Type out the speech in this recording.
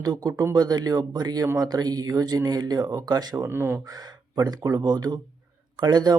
ಒಂದು ಕುಟುಂಬದಲ್ಲಿ ಒಬ್ಬರಿಗೆ ಮಾತ್ರ ಈ ಯೋಜನೆಯಲ್ಲಿ ಅವಕಾಶವನ್ನು ಪಡೆದುಕೊಳ್ಳಬಹುದು. ಕಳೆದ.